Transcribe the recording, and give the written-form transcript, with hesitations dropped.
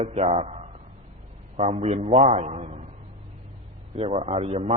จาก ความเวียนว่าย เรียกว่าอริยมรรค